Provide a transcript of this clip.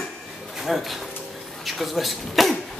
Հետ, չկզվես։